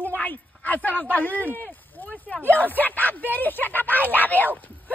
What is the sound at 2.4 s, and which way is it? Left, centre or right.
Speech, left.